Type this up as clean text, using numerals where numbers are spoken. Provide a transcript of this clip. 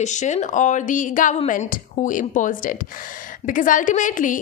Or the government who imposed it? Because ultimately,